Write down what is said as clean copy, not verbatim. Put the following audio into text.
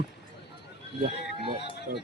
Ya,